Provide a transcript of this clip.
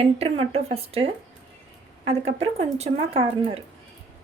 Centre மட்டும் first, அதுக்கப்புறம் கொஞ்சமாக கார்னர்.